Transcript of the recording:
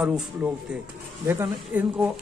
मारूफ लोग थे, लेकिन इनको।